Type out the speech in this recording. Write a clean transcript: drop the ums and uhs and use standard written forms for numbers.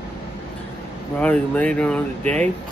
Probably later on the day.